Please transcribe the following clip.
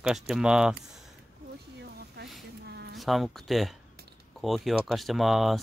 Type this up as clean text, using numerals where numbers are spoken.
かしてます。コーヒーを沸かしてます。寒くてコーヒー沸かしてます。